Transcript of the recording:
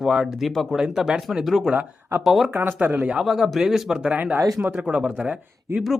ದೀಪಕ್ ಕೂಡ ಇಂಥ ಬ್ಯಾಟ್ಸ್ಮನ್ ಇದ್ರೂ ಕೂಡ ಆ ಪವರ್ ಕಾಣಿಸ್ತಾ ಇರಲಿಲ್ಲ. ಯಾವಾಗ ಬ್ರೇವಿಸ್ ಬರ್ತಾರೆ ಆ್ಯಂಡ್ ಆಯುಷ್ ಮಾತ್ರೆ ಕೂಡ ಬರ್ತಾರೆ, ಇಬ್ರು.